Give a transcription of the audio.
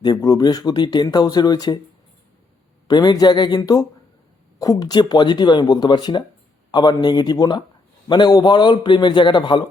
দেবগুরু বৃহস্পতি 10th হাউসে রয়েছে। প্রেমের জায়গায় কিন্তু খুব যে পজিটিভ আমি বলতে পারছি না, আবার নেগেটিভও না, মানে ওভারঅল প্রেমের জায়গাটা ভালো।